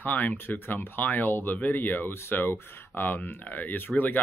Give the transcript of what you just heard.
Time to compile the videos, so it's really got